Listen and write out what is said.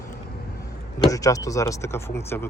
Дуже часто зараз така функція.